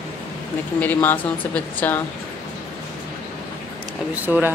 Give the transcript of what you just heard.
देखिए मेरी मासूम से बच्चा अभी सो रहा।